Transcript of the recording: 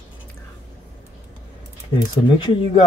Okay, so make sure you